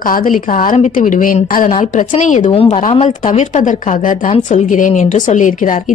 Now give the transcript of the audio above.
காதலிக்க ஆரம்பித்து விடுவேன். அதனால் பிரச்சனை எதுவும் வராமல் தவிர்ப்பதற்காக தான் சொல்கிறேன் என்று சொல்லியிருக்கிறார்.